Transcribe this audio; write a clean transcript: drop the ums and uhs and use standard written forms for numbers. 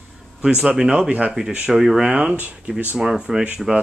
Please let me know. I'll be happy to show you around, give you some more information about